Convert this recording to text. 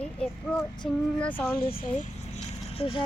ఎప్పుడో చిన్న సౌండ్ వస్తుంది చూసారు.